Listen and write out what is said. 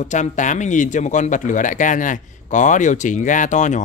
180.000 cho một con bật lửa đại ca như này. Có điều chỉnh ga to nhỏ.